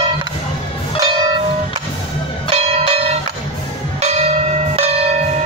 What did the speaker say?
(no speech)